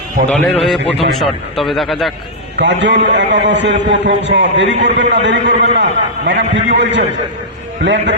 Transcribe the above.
দলের হয়ে প্রথম শট, তবে দেখা যাক। কাজল একাদশের প্রথম শট। দেরি করবেন না, দেরি করবেন না, ম্যাডাম ঠিকই বলছেন। প্লেয়ারদের।